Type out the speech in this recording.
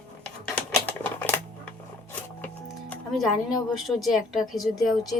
আমি জানি না অবশ্য যে একটা খেজুর দেওয়া উচিত।